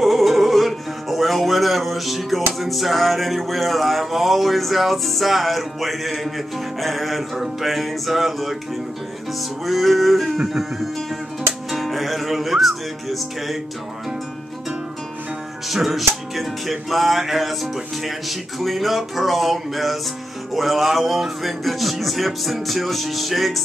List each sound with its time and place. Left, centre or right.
0.0 s music: centre
9.7 s music: centre
10.2 s music: centre
11.7 s music: centre
15.7 s music: centre
18.6 s music: centre